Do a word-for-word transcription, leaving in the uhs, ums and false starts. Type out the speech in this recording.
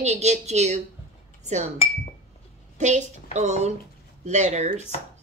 You get you some paste on letters.